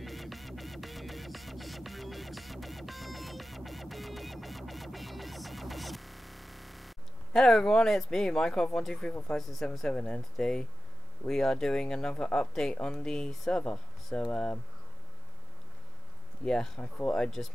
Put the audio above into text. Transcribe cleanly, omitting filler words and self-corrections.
Hello everyone, it's me, Minecraft 1234567 7, and today we are doing another update on the server. So, yeah, I thought I'd just